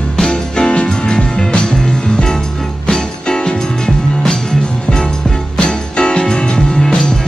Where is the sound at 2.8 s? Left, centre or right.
Left.